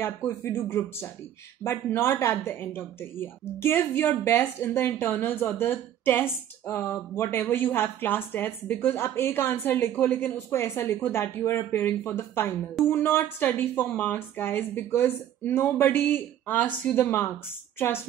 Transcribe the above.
आपको if you do group study, but not at the end of the year. Give your best in the internals or the test, whatever you have, class tests, because आप एक answer लिखो लेकिन उसको ऐसा लिखो that you are appearing for the final. Do not study for marks, guys, because nobody asks you the marks. Trust.